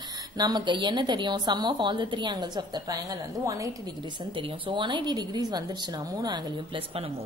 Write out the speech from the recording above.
நமக்கு என்ன தெரியும்? Sum of all the three angles of the triangle வந்து 180 டிகிரிஸ்ன்னு தெரியும். ஸோ 180 டிகிரிஸ் வந்துருச்சுன்னா மூணு ஆங்கிளையும் ப்ளஸ் பண்ணும்போது.